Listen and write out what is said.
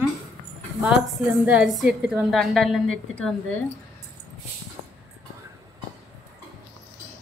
பாக்ஸ்லேருந்து அரிசி எடுத்துகிட்டு வந்து, அண்டாலேருந்து எடுத்துகிட்டு வந்து.